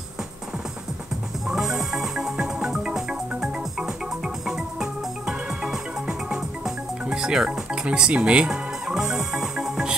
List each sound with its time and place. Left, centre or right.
1.5 s music: centre
8.8 s music: centre